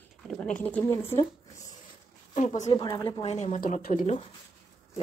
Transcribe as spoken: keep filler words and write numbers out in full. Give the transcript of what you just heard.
সেইটো কাৰণে এইখিনি কিনি আনিছিলোঁ। পাচলি ভৰাবলৈ পোৱাই নাই, মই তলত থৈ দিলোঁ।